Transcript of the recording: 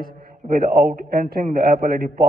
without entering the Apple ID.